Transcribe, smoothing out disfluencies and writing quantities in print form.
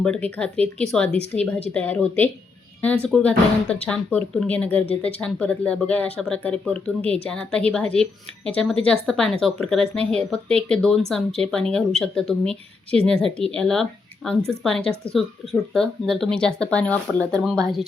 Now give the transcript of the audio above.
100% खात्री, इतकी स्वादिष्ट ही भाजी तयार होते. शेंगदाण्याचं कूट घातल्यानंतर छान परतून घेणं गरजेचं आहे. छान परतलं बघा, अशा प्रकारे परतून घ्यायचे. आणि आता ही भाजी याच्यामध्ये जास्त पाण्याचा वापर करायचा नाही, हे फक्त 1 ते 2 चमचे पाणी घालू शकता तुम्ही शिजण्यासाठी. याला अंगचंच पाणी जास्त सुटतं. जर तुम्ही जास्त पाणी वापरलं तर मग भाजी.